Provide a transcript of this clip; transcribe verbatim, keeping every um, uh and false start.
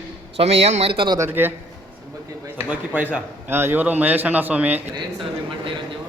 ಸ್ವಾಮಿ, ಏನು ಮಾಡ್ತಾರ ಅದ್ರಿಗೆ? ಸಬ್ಬಕ್ಕಿ ಪಾಯಸ. ಇವರು ಮಹೇಶಣ್ಣ ಸ್ವಾಮಿ. ಏನು ಸ್ವಾಮಿ ಮಾಡ್ತೀರ ನೀವು?